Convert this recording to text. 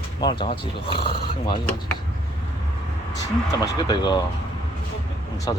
마늘 장아찌 이거. 이거 많이 진짜 맛있겠다 이거. 사자.